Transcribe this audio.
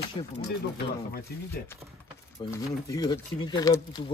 Șeful Unde e doctorul ăsta? Mai ții minte? Păi nu, eu țin minte că tu.